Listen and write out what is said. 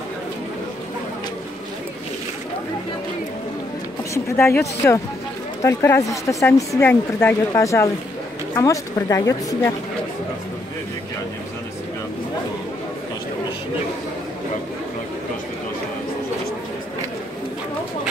В общем, продает все. Только разве что сами себя не продает, пожалуй. А может, продает себя. Веке они взяли себя в каждый мещанин, как каждый даже.